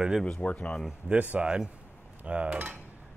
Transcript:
I did was working on this side.